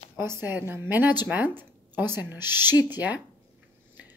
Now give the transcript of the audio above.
Ose në menaxhment, ose në shitje.